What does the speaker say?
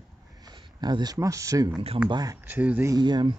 Now this must soon come back to the